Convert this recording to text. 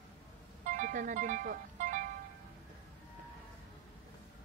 Ito na din po.